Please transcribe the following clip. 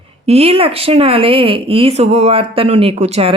ఈ లక్షణాలే ఈ శుభవార్తను నీకు చేర.